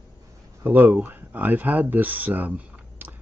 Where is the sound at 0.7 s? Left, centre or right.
Right.